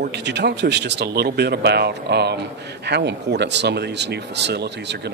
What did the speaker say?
Could you talk to us just a little bit about how important some of these new facilities are going